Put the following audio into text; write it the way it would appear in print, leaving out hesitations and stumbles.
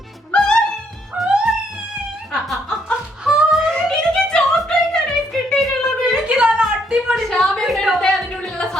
എനിക്ക് ചോക്ലേറ്റ് ആണ് കിട്ടിയിട്ടുള്ളത്. എനിക്ക് നല്ല അടിപൊളി. ശ്യാമ എടുത്തേ അതിന്റെ ഉള്ളിലുള്ള.